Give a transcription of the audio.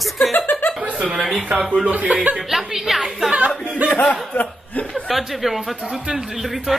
Questo non è mica quello che La pignata! La pignata! Oggi abbiamo fatto tutto il ritorno.